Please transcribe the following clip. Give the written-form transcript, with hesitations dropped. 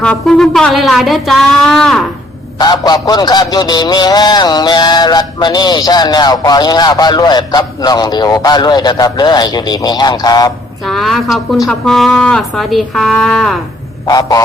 ขอบคุณคุณพ่อหลายๆเด้อจ้า ครับขอบคุณครับอยู่ดีมีแห้งแม่รัตมณีชาแนลพอยี่ห้าพารวยกับน้องเดียวพารวยนะครับเด้อให้อยู่ดีมีแห้งครับ จ้า ขอบคุณค่ะพ่อ สวัสดีค่ะ ครับผม